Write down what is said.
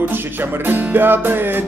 Круче, чем ребята.